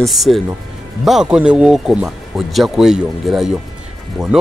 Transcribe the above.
Ensi eno baako ne wookoma, ojja kweyongerayo.